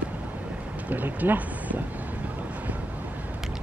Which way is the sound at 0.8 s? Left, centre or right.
Right.